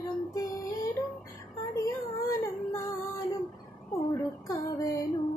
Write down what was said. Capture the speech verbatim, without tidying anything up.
തേടും അടിയാനെന്നാലും ഒടുക്കവനു.